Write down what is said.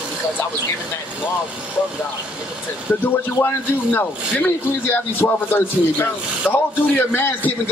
Because I was given that law from God. To do what you want to do? No. Give me Ecclesiastes 12 and 13 again. The whole duty of man is keeping